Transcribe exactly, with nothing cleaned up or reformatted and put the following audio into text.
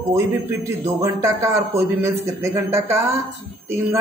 कोई भी पीटी दो घंटा का और कोई भी मेंस कितने घंटा का? तीन घंटा।